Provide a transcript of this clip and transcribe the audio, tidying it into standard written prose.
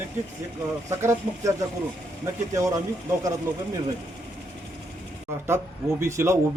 नक्कीच एक सकारात्मक चर्चा करून नक्की त्यावर आम्ही लवकरात लवकर निर्णय घेऊ. महाराष्ट्रात ओबीसीला.